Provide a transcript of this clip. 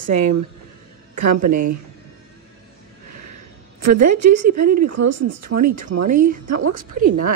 Same company. For that JCPenney to be closed since 2020, that looks pretty nice.